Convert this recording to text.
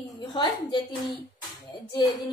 হয় যে তিনি যে জিনিস।